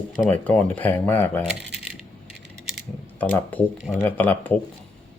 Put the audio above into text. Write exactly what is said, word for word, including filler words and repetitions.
สมัยก่อนนี่แพงมากนะฮะ ตลับพุกอะไรตลับพุก